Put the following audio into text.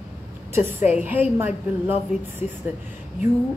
To say, hey, my beloved sister, you